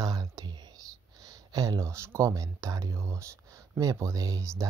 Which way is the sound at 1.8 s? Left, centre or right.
Right.